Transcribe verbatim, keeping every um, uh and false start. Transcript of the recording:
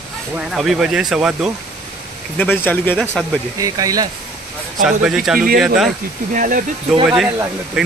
अभी बजे सवा दो. कितने बजे चालू किया था? सात बजे. हे कैलास. सात बजे चालू किया था. तुम्ही आल्यावरती दो बजे.